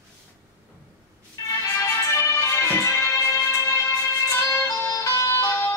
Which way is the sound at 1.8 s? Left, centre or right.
Left.